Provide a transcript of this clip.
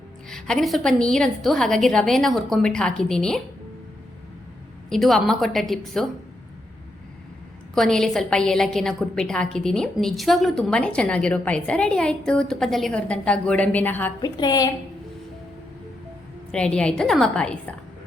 ಹಾಗೆಯೇ ಸ್ವಲ್ಪ ನೀರು ಅನಿಸ್ತು, ಹಾಗಾಗಿ ರವೆನ ಹುರ್ಕೊಂಡ್ಬಿಟ್ಟು ಹಾಕಿದ್ದೀನಿ. ಇದು ಅಮ್ಮ ಕೊಟ್ಟ ಟಿಪ್ಸು. ಕೊನೆಯಲ್ಲಿ ಸ್ವಲ್ಪ ಏಲಕ್ಕಿನ ಕುಟ್ಬಿಟ್ಟು ಹಾಕಿದ್ದೀನಿ. ನಿಜವಾಗ್ಲೂ ತುಂಬಾ ಚೆನ್ನಾಗಿರೋ ಪಾಯಸ ರೆಡಿ ಆಯಿತು. ತುಪ್ಪದಲ್ಲಿ ಹುರಿದಂಥ ಗೋಡಂಬಿನ ಹಾಕಿಬಿಟ್ರೆ ರೆಡಿ ಆಯಿತು ನಮ್ಮ ಪಾಯಸ.